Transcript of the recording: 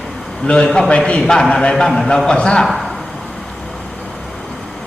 เลยเข้าไปที่บ้านอะไรบ้างเราก็ทราบ